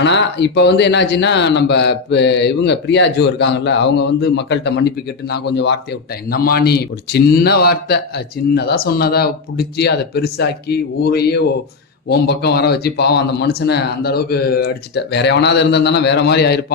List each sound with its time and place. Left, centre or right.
0.0 s speech: left